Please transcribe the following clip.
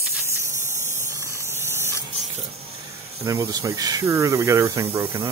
Okay. And then we'll just make sure that we got everything broken